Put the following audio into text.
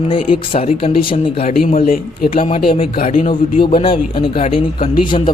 એક સારી કન્ડિશનની ગાડી મળે એટલા માટે અમે ગાડીનો વિડીયો બનાવી અને ગાડીની કન્ડિશન.